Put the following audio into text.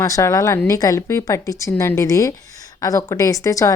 మసాలాలు అన్నీ కలిపి పట్టించిందండి ఇది. అదొక్కటి వేస్తే చాలు.